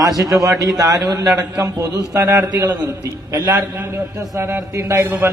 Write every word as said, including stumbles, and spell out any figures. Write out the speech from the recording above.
Marxist party താനൂരിലടക്കം പൊതു സ്ഥാനാർത്ഥികളെ നിർത്തി. എല്ലാവർക്കും കൂടി ഒറ്റ സ്ഥാനാർത്ഥി ഉണ്ടായിരുന്നു.